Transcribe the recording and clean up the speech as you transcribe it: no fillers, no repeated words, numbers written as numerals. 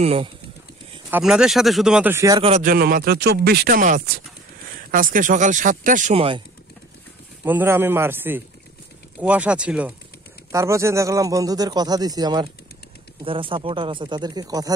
আপনাদের সাথে শুধুমাত্র শেয়ার করার জন্য মাত্র 24টা মাছ আজকে সকাল 7টার সময় বন্ধুরা আমি মারছি। কুয়াশা ছিল, তারপর চিন্তা করলাম বন্ধুদের কথা দিছি, আমার যারা সাপোর্টার আছে তাদেরকে কথা।